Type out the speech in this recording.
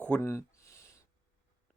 คุณ